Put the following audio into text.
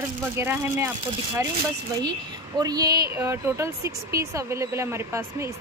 वगैरह है, मैं आपको दिखा रही हूँ बस वही। और ये total 6 piece available है हमारे पास में। इस।